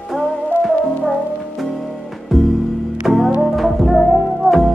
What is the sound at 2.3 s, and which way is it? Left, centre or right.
Music, centre.